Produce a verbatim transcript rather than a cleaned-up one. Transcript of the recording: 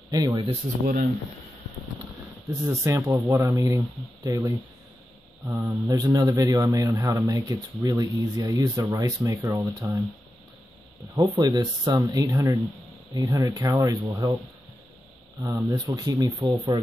Anyway, this is what I'm, this is a sample of what I'm eating daily. Um, there's another video I made on how to make it. It's really easy. I use the rice maker all the time. But hopefully this some eight hundred, eight hundred calories will help. Um, this will keep me full for a